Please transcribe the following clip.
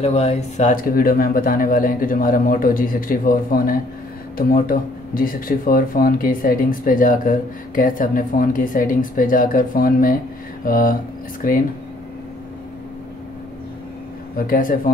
Hello guys, आज के video में हम बताने वाले हैं कि जो हमारा मोटो G64 phone है, तो मोटो G64 phone की सेटिंग्स पे जाकर कैसे अपने फ़ोन की सेटिंग्स पे जाकर फ़ोन में स्क्रीन और कैसे फ़ोन।